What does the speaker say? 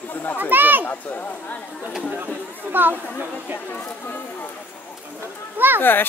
Wow.